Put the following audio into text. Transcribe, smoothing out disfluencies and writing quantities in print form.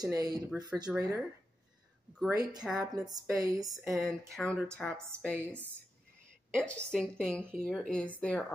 KitchenAid refrigerator. Great cabinet space and countertop space. Interesting thing here is there